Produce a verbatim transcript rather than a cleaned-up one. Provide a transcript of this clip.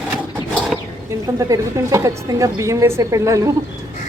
ఇంతంత పెరుగుతుంటే ఖచ్చితంగా బియ్యం వేసే పిల్లలు.